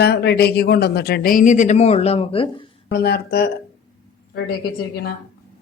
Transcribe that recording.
റെഡിയാക്കി കൊണ്ടുവന്നിട്ടുണ്ട്. ഇനി ഇതിന്റെ മുകളിൽ നമുക്ക് നമ്മൾ നേരത്തെ റെഡിയാക്കി വെച്ചിരിക്കുന്ന.